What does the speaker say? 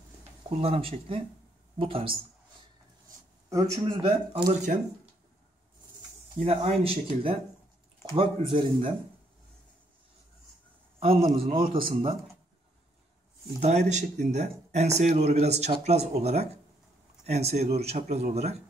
Kullanım şekli bu tarz. Ölçümüzü de alırken yine aynı şekilde kulak üzerinden alnımızın ortasından daire şeklinde enseye doğru biraz çapraz olarak, enseye doğru çapraz olarak.